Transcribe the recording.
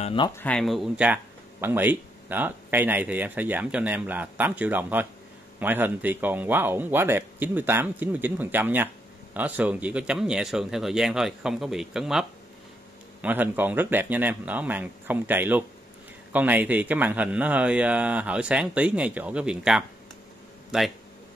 Note 20 Ultra bản Mỹ. Đó, cây này thì em sẽ giảm cho anh em là 8 triệu đồng thôi. Ngoại hình thì còn quá ổn, quá đẹp, 98 99% nha. Đó, sườn chỉ có chấm nhẹ sườn theo thời gian thôi, không có bị cấn móp. Ngoại hình còn rất đẹp nha anh em. Đó, màn không trầy luôn. Con này thì cái màn hình nó hơi hở sáng tí ngay chỗ cái viền cam. Đây.